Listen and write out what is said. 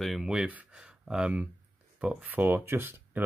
Boom with, but for just